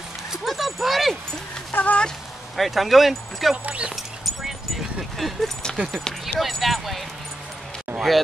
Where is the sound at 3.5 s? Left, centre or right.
Right.